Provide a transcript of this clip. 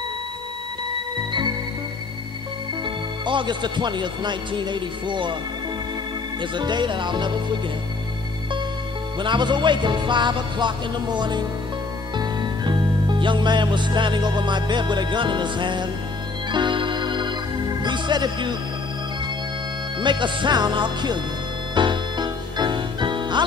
August the 20th, 1984 is a day that I'll never forget. When I was awakened 5 o'clock in the morning, young man was standing over my bed with a gun in his hand. He said, if you make a sound, I'll kill you. I